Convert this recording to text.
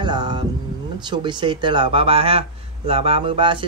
Là Mitsubishi TL33 ha, là 33cc.